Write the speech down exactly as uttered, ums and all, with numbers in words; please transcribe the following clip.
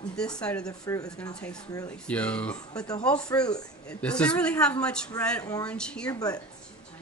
This side of the fruit is gonna taste really sweet. Yo. But the whole fruit, it doesn't This is really have much red orange here, but.